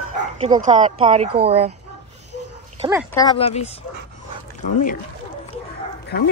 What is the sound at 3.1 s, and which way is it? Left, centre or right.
Speech, centre.